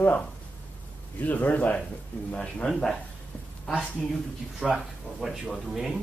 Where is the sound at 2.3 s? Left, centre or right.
Centre.